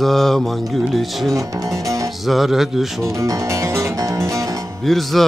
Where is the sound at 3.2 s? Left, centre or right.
Right.